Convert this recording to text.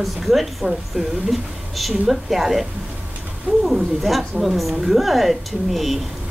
Was good for food. She looked at it. "Ooh, that looks good to me."